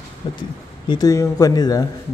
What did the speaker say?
At dito yung kanila.